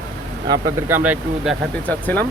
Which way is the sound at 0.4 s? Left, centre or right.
Centre.